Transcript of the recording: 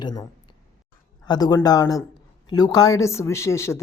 അതുകൊണ്ടാണ് ലൂക്കായുടെ സുവിശേഷത്തിൽ.